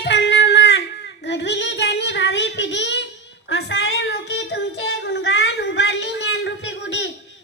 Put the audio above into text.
त्यांना मान, घडविली ज्यांनी भावी पिढी, असावे मुखी तुमचे गुणगान, उभारली ज्ञानरूपी गुढी.